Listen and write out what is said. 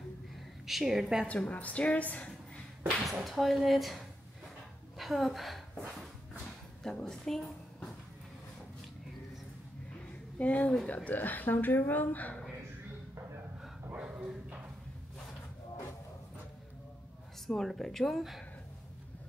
Shared bathroom upstairs. There's a toilet, tub, double sink. And we got the laundry room. Smaller bedroom.